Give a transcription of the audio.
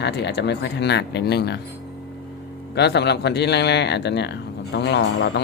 ถ้าถืออาจจะไม่ค่อยถนัดนิดนึงนะ ก็สำหรับคนที่แรกๆอาจจะเนี่ยผมต้องลองเราต้อง